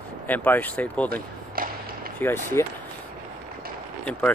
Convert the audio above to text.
Empire State Building. If you guys see it, Empire.